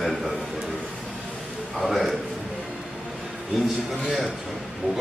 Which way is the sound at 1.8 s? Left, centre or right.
Centre.